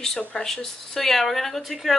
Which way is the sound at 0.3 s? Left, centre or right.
Centre.